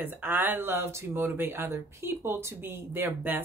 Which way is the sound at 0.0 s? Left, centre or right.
Right.